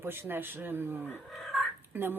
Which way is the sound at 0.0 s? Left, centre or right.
Right.